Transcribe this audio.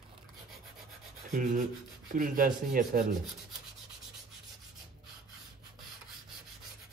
Pürüzlensin yeterli.